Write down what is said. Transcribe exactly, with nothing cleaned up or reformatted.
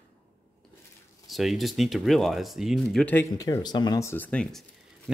So you just need to realize you, you're taking care of someone else's things.